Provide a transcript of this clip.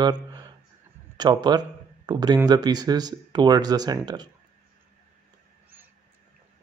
Chopper to bring the pieces towards the center.